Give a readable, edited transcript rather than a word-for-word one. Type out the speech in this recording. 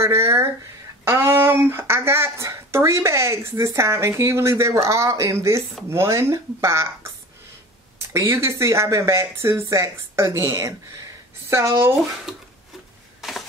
Order. I got 3 bags this time, and can you believe they were all in this one box? And you can see I've been back to Saks again. So